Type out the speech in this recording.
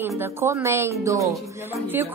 Ainda comendo. Ficou.